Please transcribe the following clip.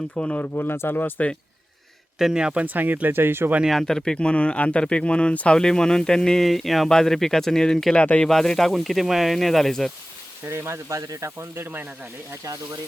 फोनवर बोलणं चालू असतंय. त्यांनी आपण सांगितल्याच्या हिशोबाने आंतरपीक म्हणून सावली म्हणून त्यांनी बाजरी पिकाचं नियोजन केलं. आता ही बाजरी टाकून किती महिने झाले सर? तर हे माझं बाजरी टाकून 1.5 महिना झाले. ह्याच्या अगोदर.